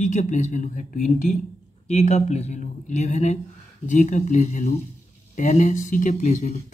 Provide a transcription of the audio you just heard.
का place value है 20, के का प्लेस वैल्यू 11 है, जे का प्लेस वैल्यू 10 है, सी का प्लेस वैल्यू।